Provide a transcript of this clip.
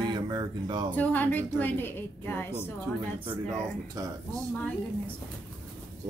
American dollars. 228, guys. So that's $230 with tax. Oh my goodness.